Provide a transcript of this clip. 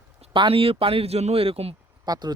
পানির জন্য এরকম পাত্র।